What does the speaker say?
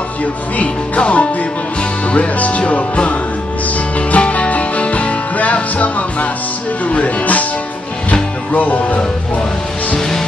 Your feet, come on people, rest your buns. Grab some of my cigarettes, the roll-up ones.